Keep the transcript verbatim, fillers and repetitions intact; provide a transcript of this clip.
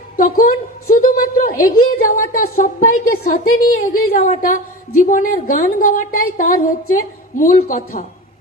তখন শুধুমাত্র এগিয়ে যাওয়াটা, সবাইকে সাথে নিয়ে এগিয়ে যাওয়াটা, জীবনের গান গাওয়াটাই তার হচ্ছে মূল কথা।